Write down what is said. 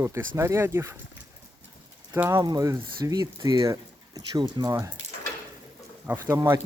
Снарядів. Там звідти чутно автоматні.